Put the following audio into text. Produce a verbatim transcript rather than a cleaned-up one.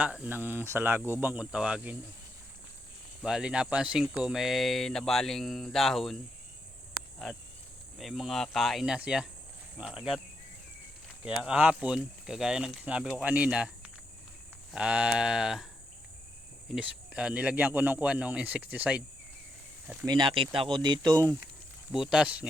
Ng salagubang kung tawagin. Bali napansin ko may nabaling dahon at may mga kain na siya, mga kagat. Kaya kahapon, kagaya ng sinabi ko kanina, ah, inis, ah, nilagyan ko ng kuwan ng insecticide. At may nakita ko ditong butas.